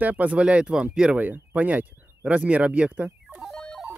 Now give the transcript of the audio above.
Позволяет вам, первое, понять размер объекта.